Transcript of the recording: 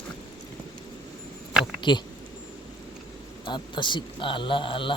Okay, आताशी आला आला.